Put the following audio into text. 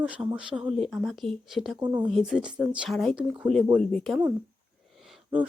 সমস্যা হলে আমাকে সেটা কোনো হেজিটেশন ছাড়াই তুমি খুলে বলবে, কেমন? রূপ।